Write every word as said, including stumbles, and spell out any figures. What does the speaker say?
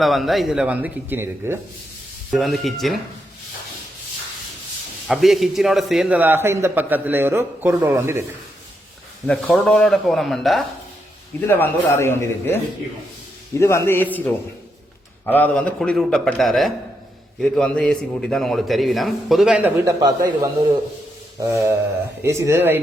வந்தால் இதில் வந்து கிச்சன் இருக்குது. இது வந்து கிச்சன். அப்படியே கிச்சனோட சேர்ந்ததாக இந்த பக்கத்தில் ஒரு கொரிடோர் ஒன்று இருக்கு. இந்த கொரிடோரோட போனோம்டா இதில் வந்து ஒரு அறை ஒன்று இருக்கு. இது வந்து ஏசி ரூம், அதாவது வந்து குளிரூட்டப்பட்ட அறை. இதுக்கு வந்து ஏசி பூட்டி தான் உங்களுக்கு தெரிவினம். பொதுவாக இந்த வீட்டை பார்த்தா இது வந்து ஒரு ஏசி தேவை.